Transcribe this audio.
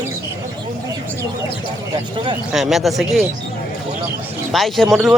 হ্যাঁ, ম্যাথ আছে কি? 22-এর মডেল।